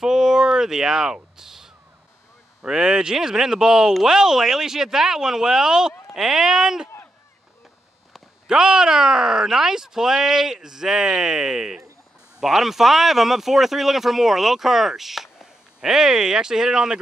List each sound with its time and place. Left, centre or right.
0.0 s a sound: centre
2.6 s speech: centre
8.5 s speech: centre